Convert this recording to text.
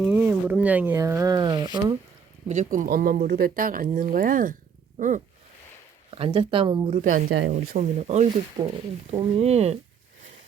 무릎냥이야. 어? 무조건 엄마 무릎에 딱 앉는 거야? 응? 앉았다 하면 무릎에 앉아요, 우리 솜이는. 어이구, 이뻐. 솜이.